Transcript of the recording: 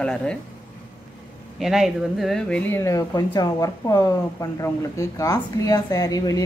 Colour. ஏன்னா இது வந்து வெளியில் கொஞ்சம் ஒர்க் பண்ணுறவங்களுக்கு காஸ்ட்லியாக சேரீ வெளியில்.